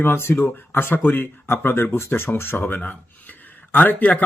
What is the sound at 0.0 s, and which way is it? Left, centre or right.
A man's voice, left.